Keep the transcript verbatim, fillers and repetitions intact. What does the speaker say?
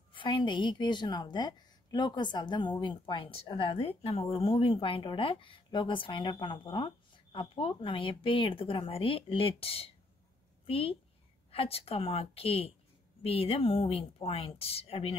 Find the equation of the locus of the moving point. அதாவது நம்ம ஒரு moving பாயிண்டோட locus find out பண்ண போகிறோம். அப்போது நம்ம எப்பயும் எடுத்துக்கிற மாதிரி let P h comma k be the moving point அப்படின்னு.